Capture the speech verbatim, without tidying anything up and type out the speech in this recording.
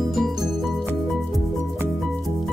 (no speech)